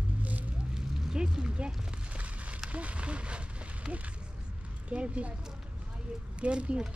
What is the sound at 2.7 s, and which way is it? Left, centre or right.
Owl, right.